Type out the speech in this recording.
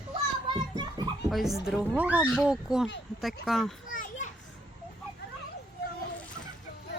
Ось з другого боку така.